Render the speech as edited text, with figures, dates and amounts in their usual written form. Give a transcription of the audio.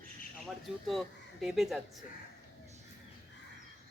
আমার জুতো ডেবে যাচ্ছে।